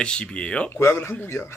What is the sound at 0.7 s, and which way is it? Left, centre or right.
Speech, left.